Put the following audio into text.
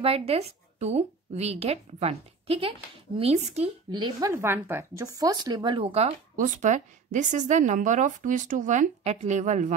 Divide this 2, we get 1। ठीक है, means की लेवल 1 पर जो फर्स्ट लेवल होगा उस पर this is the number of 2:1 at level 1।